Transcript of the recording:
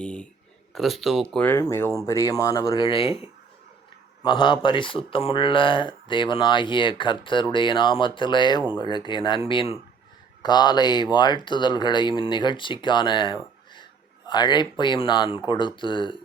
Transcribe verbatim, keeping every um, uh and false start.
கிறிஸ்துவுக்குள் மிகவும் பிரியமானவர்களே, மகா பரிசுத்தமுள்ள தேவனாகிய கர்த்தருடைய நாமத்திலே உங்களுக்கு என் அன்பின் காலை வாழ்த்துதல்களையும் இந்நிகழ்ச்சிக்கான அழைப்பையும் நான் கொடுத்து.